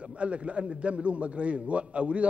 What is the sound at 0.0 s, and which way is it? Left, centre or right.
A man's voice, right.